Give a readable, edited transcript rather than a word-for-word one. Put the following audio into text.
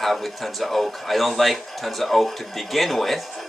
Have with tons of oak. I don't like tons of oak to begin with.